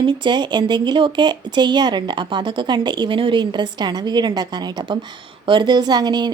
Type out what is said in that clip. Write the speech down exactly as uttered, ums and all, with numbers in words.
ഒരുമിച്ച് എന്തെങ്കിലുമൊക്കെ ചെയ്യാറുണ്ട്. അപ്പോൾ അതൊക്കെ കണ്ട് ഇവനും ഒരു ഇൻട്രസ്റ്റാണ് വീടുണ്ടാക്കാനായിട്ട്. അപ്പം ഒരു ദിവസം അങ്ങനെ.